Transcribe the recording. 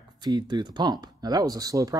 feed through the pump. Now that was a slow process.